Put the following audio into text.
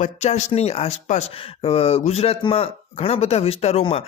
50ની આસપાસ ગુજરાતમાં ઘણા બધા વિસ્તારોમાં.